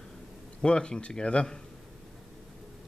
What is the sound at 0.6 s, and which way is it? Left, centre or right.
A man's voice, centre.